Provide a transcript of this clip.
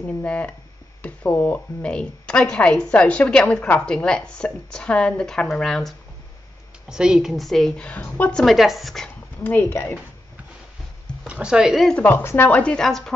In there before me. Okay, so shall we get on with crafting? Let's turn the camera around so you can see what's on my desk. There you go. So there's the box. Now I did, as